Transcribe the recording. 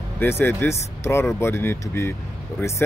They say this throttle body need to be reset.